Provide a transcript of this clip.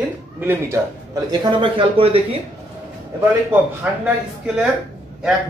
Millimetre. তাহলে এখানে আমরা খেয়াল করে দেখি, এবার লিখবো ভার্নিয়ার স্কেলের এক।